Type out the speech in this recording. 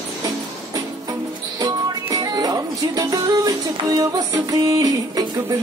(no speech)